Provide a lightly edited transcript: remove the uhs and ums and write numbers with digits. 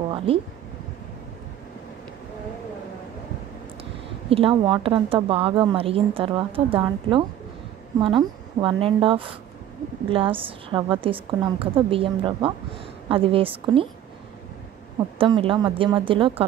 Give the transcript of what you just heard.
ఇలా వాటర్ అంతా బాగా మరిగిన తర్వాత దాంట్లో మనం 1.5 గ్లాస్ రవ్వ తీసుకున్నాం కదా, బియ్యం రవ్వ, అది వేసుకుని మొత్తం ఇలా మధ్య మధ్యలో.